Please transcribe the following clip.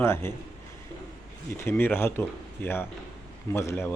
आहे. इथे मी राहतो या मजल्यावर.